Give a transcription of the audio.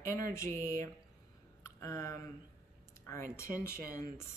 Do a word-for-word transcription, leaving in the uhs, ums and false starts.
Energy, um, our intentions.